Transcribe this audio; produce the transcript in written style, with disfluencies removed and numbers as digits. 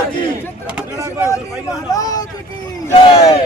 Chhatrapati Shivaji Maharaj key.